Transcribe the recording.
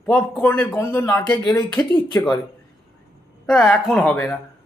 পপকর্নের গন্ধ নাকে গেলেই খেতে ইচ্ছে করে। হ্যাঁ, এখন হবে না।